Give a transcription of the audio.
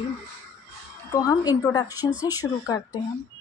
तो हम इंट्रोडक्शन से शुरू करते हैं।